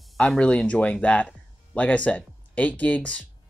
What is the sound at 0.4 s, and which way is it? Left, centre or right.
Speech, centre.